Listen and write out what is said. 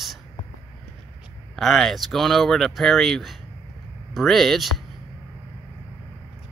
All right, it's going over to Perry Bridge.